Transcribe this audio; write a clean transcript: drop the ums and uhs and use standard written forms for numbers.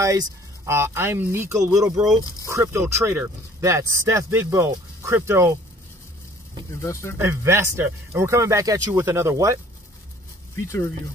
Guys, I'm Nico Little Bro, crypto trader. That's Steph Big Bro, crypto investor. And we're coming back at you with another what? Pizza review.